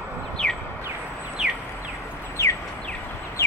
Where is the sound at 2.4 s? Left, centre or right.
Left.